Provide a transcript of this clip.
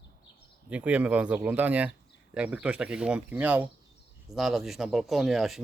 Dziękujemy Wam za oglądanie. Jakby ktoś takie gołąbki miał, znalazł gdzieś na balkonie, a się